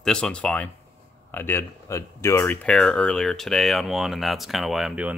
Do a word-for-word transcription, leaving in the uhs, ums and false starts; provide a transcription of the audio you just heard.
This one's fine. I did uh, do a repair earlier today on one, and that's kind of why I'm doing